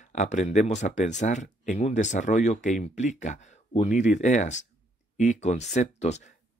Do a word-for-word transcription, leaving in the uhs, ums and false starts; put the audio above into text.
Aprendemos a pensar en un desarrollo que implica unir ideas y conceptos.